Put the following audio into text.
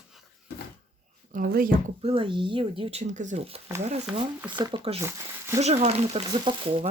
Але я купила її у дівчинки з рук. Зараз вам усе покажу. Дуже гарно так запаковано.